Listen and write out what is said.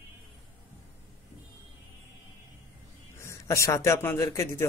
আর সাথে আপনাদেরকে দিতে